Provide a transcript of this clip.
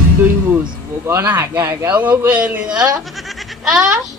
Bido ime ozugbo ka ọ na-aga aga. Onwekwele.